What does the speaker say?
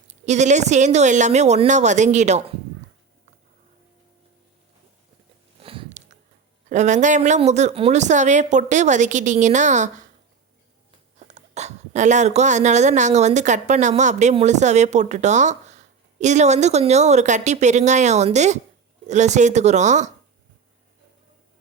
இதில் சேர்ந்து எல்லாமே ஒன்றா வதங்கிடும். வெங்காயம்லாம் முழுசாகவே போட்டு வதக்கிட்டிங்கன்னா நல்லாயிருக்கும். அதனால தான் நாங்கள் வந்து கட் பண்ணாமல் அப்படியே முழுசாகவே போட்டுட்டோம். இதில் வந்து கொஞ்சம் ஒரு கட்டி பெருங்காயம் வந்து இதில் சேர்த்துக்கிறோம்.